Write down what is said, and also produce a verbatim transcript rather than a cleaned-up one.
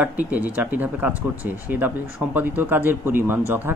চারটিতে যে চারটি ধাপে কাজ করছে সেই ধাপে সম্পাদিত কাজের পরিমাণ যথা।